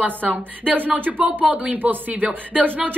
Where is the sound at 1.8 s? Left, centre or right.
Right.